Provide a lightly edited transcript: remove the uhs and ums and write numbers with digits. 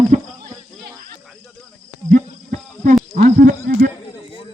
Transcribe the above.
Ansura brigade.